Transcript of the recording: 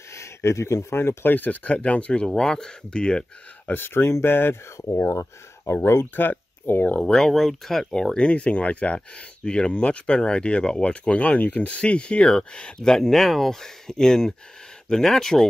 If you can find a place that's cut down through the rock, be it a stream bed or a road cut or a railroad cut or anything like that, you get a much better idea about what's going on. And you can see here that now in the natural